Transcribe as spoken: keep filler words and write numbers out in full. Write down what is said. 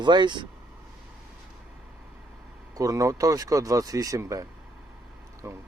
Waze Курнатовського двадцять вісім Б.